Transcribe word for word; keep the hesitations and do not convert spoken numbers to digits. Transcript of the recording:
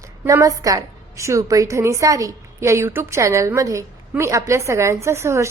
नमस्कार, शिवपैठणी सारी या यूट्यूब चॅनलमध्ये मी आपल्या सगळ्यांचं सहर्ष.